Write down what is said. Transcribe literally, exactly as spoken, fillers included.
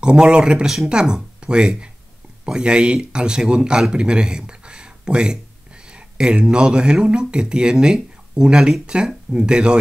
¿Cómo lo representamos? Pues voy a ir al segundo, al primer ejemplo. Pues el nodo es el uno, que tiene una lista de dos.